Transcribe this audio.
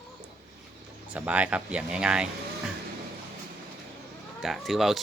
สบายครับเลี้ยงง่ายๆ ก็ถือว่าโอเค